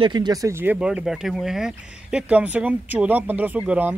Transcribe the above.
लेकिन जैसे ये बर्ड बैठे हुए हैं, ये कम से कम 1400-1500 ग्राम।